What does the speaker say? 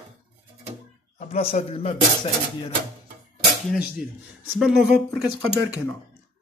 بلاصة هاد الماء بالمسائل ديالها كاينه جديدة. بالنسبة la vapeur كتبقى بارك هنا.